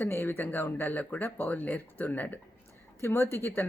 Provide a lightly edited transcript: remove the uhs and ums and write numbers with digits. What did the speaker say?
ఏ విధంగా ఉండాలో కూడా పౌలు నేర్పుతున్నాడు. తిమోతికి తన.